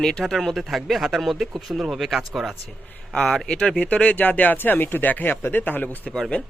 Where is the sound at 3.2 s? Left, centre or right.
Centre.